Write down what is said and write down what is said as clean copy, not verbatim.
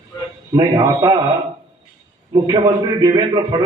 नाही, आता मुख्यमंत्री देवेंद्र फडणवीस.